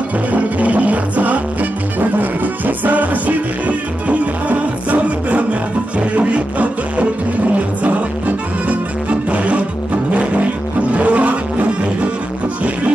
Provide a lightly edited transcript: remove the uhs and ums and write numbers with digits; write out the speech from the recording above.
Viața și seara și dimineața, lumea mea, ce iubit toată viața. Dar eu negri, eu am iubit.